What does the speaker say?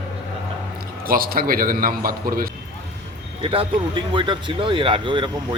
Cause থাকবে যাদের নাম বাদ পড়বে? এটা তো রুটিন বৈঠক ছিল, এর আগেও এরকম।